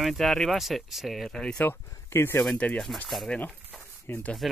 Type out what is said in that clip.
De arriba se realizó 15 o 20 días más tarde, ¿no? Y entonces.